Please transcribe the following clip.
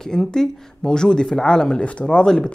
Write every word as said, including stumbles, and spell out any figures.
أنت موجودة في العالم الافتراضي اللي.